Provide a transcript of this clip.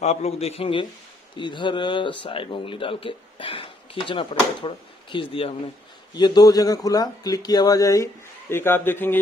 आप लोग देखेंगे तो इधर साइड में उंगली डाल के खींचना पड़ेगा, थोड़ा खींच दिया हमने। ये दो जगह खुला, क्लिक की आवाज आई। एक आप देखेंगे।